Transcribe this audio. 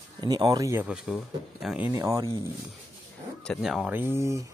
Ini ori ya bosku. Yang ini ori. Catnya ori.